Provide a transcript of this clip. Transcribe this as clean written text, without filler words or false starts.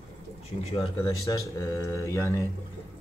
Çünkü arkadaşlar yani.